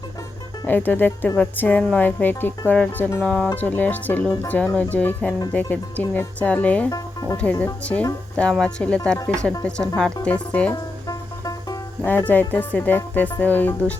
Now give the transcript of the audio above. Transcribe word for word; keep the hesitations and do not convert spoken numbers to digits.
এই তো দেখতে পাচ্ছেন, ওয়াইফাই ঠিক করার জন্য চলে আসছে লোকজন। ওই যে ওইখানে দেখে টিনের চালে উঠে যাচ্ছে। তা আমার ছেলে তার পেছন পেছন হাঁটতেছে, যাইতেছে, দেখতেছে ওই দুষ্ট।